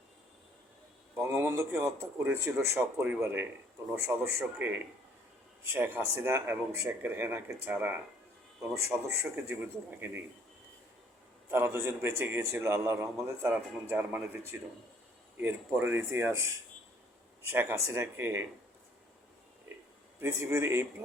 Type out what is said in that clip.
বঙ্গবন্ধুকে হত্যা করেছিল সপরিবারে, কোনো সদস্যকে শেখ হাসিনা এবং শেখ রেহানাকে ছাড়া কোনো সদস্যকে জীবিত রাখেনি। তারা দুজন বেঁচে গিয়েছিল আল্লাহর রহমতে, তারা তখন জার্মানিতে ছিল। এরপরের ইতিহাস, শেখ হাসিনাকে পৃথিবীর এই